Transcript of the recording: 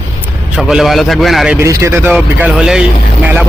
সকলে ভালো থাকবেন। আর এই ব্রিজটিতে তো বিকাল হলেই মেলা।